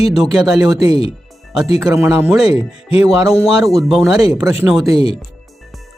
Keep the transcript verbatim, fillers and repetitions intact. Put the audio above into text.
धोक्यात आले होते. अतिक्रमणामुळे हे वारंवार उद्भवणारे प्रश्न होते.